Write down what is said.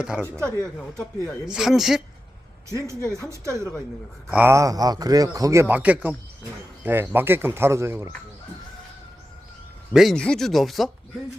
달아줘요. 30짜리에요. 그냥 어차피 MD 30? 주행 충전기 30짜리 들어가 있는 거예요. 그래요? 거기에 맞게끔? 네, 맞게끔 달아줘요, 그럼. 메인 휴즈도 없어?